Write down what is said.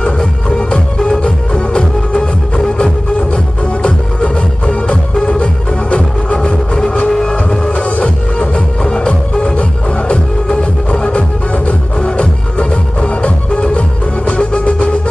(no speech)